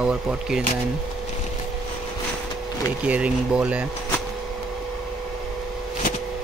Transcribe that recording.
Flower pot की design. एक ये रिंग बॉल है।